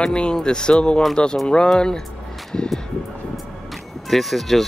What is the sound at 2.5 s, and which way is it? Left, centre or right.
Speech, left.